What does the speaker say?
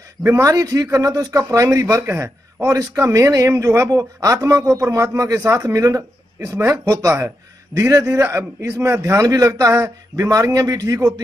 बीमारी ठीक करना तो इसका प्राइमरी वर्क है और इसका मेन एम जो है वो आत्मा को परमात्मा के साथ मिलन इसमें होता है। धीरे धीरे इसमें ध्यान भी लगता है, बीमारियां भी ठीक होती।